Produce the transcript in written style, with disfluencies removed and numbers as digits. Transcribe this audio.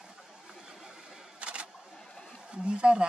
These are